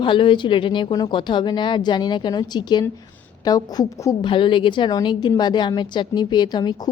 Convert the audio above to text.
ভালো হয়েছিল, এটা নিয়ে কোনো কথা হবে না। আর জানি না কেন চিকেনটাও খুব খুব ভালো লেগেছে। আর অনেক দিন বাদে আমের চাটনি পেয়ে তো আমি খুব।